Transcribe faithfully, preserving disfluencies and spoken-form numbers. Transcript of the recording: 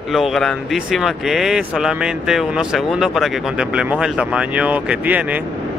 Lo grandísima que es, solamente unos segundos para que contemplemos el tamaño que tiene.